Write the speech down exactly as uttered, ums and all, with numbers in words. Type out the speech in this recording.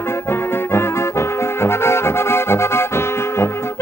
(no speech)